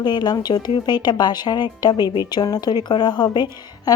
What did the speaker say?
এলাম, যদিও বা এটা বাসার একটা বেবির জন্য তৈরি করা হবে। আর